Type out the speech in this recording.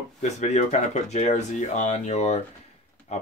This video kind of put JRZ on your